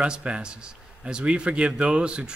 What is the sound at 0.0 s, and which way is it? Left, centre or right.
A man's voice, right.